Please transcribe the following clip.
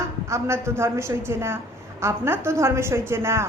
আপনার তো ধর্মে সইছে না, আপনার তো ধর্মে সইছে না।